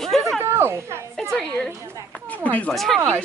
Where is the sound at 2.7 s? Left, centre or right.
Centre.